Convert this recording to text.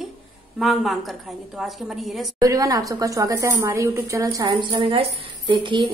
मांग मांग कर खाएंगे। तो आज की हमारी ये रेसिपी। एवरीवन, आप सबका स्वागत है हमारे यूट्यूब चैनल छाया मिश्रा में। गाइस देखिए,